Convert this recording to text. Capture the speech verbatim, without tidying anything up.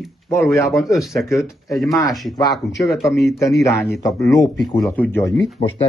Valójában összeköt egy másik vákuumcsövet, ami itten irányít a lópikula, tudja, hogy mit. Most.